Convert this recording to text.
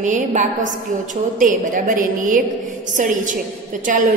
બાકસ કયો છો તે, બરાબર, એની એક સળી છે. તો ચાલો.